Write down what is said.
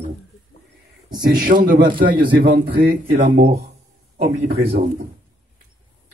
Ces champs de batailles éventrés et la mort omniprésente.